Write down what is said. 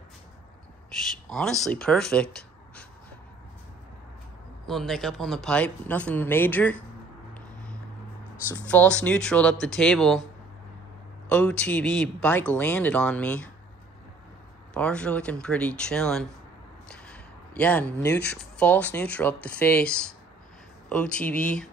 Honestly, perfect. Little nick up on the pipe, nothing major. So false neutral up the table. OTB, bike landed on me. Bars are looking pretty chillin'. Yeah, neutral, false neutral up the face. OTB.